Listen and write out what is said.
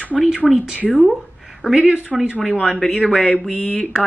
2022? Or maybe it was 2021, but either way, we got